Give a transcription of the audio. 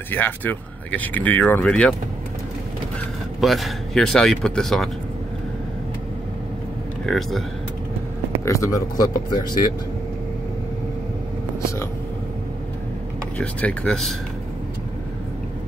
If you have to, I guess you can do your own video. But here's how you put this on. There's the metal clip up there, see it? So you just take this.